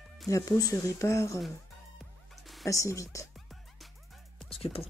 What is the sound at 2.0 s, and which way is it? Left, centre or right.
Music, centre.